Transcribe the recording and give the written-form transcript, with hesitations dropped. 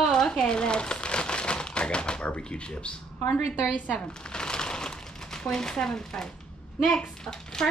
Oh, okay, that's I got my barbecue chips. 137.75. Next,